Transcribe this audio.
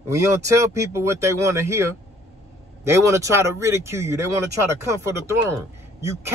When you don't tell people what they want to hear, they want to try to ridicule you. They want to try to come for the throne. You